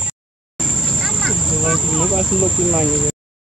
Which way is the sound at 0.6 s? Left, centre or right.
Centre.